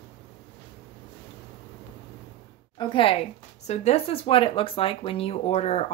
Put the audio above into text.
Okay, so this is what it looks like when you order